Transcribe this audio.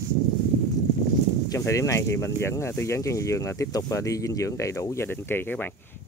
Trong thời điểm này thì mình vẫn tư vấn cho nhà vườn là tiếp tục đi dinh dưỡng đầy đủ và định kỳ các bạn.